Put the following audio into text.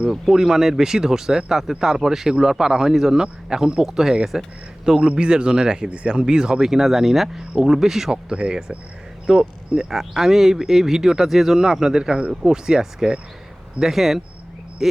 পরিমাণের বেশি ধরছে, তাতে তারপরে সেগুলো আর পারা হয়নি জন্য এখন পোক্ত হয়ে গেছে। তো ওগুলো বীজের জন্য রেখে দিছি, এখন বীজ হবে কিনা জানি না, ওগুলো বেশি শক্ত হয়ে গেছে। তো আমি এই ভিডিওটা যে জন্য আপনাদের করছি আজকে, দেখেন।